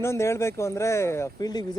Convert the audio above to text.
ಇನ್ನೊಂದು ಹೇಳಬೇಕು ಅಂದರೆ ಫೀಲ್ಡಿಗೆ.